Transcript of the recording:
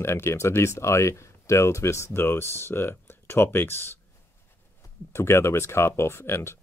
Endgames. At least I dealt with those topics together with Karpov and